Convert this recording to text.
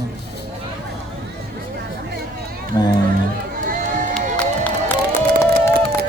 แหม